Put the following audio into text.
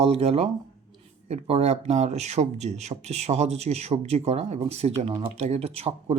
ফল গেল, এরপরে আপনার সবজি, সবচেয়ে সহজ হচ্ছে সবজি করা এবং সিজনাল। আপনাকে এটা ছক করে।